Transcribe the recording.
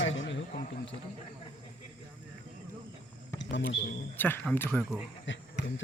हो कोण तुमचं रे? मामाचो. छे, आमचे खंय को. तुमचं.